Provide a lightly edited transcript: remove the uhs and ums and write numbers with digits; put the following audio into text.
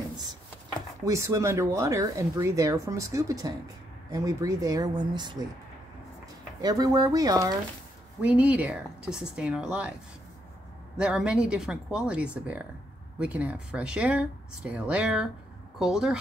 We swim underwater and breathe air from a scuba tank, and we breathe air when we sleep. Everywhere we are, we need air to sustain our life. There are many different qualities of air. We can have fresh air, stale air, cold or